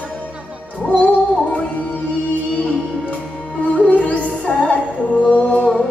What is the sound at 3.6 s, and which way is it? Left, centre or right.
Music, left.